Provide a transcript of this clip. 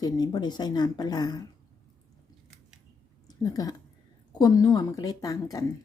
ส้นนี้บ่ได้ใส่น้ำปลาร้า แล้วก็ ความนัวมันก็เลยต่างกัน